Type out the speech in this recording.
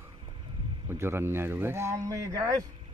Kucurannya itu, guys. Mami, guys.